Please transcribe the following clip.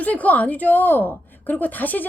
선생님 그거 아니죠. 그리고 다시.